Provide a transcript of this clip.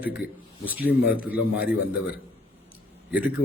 முஸ்லீம் மதத்தில் மாறி வந்தவர். எதுக்கு?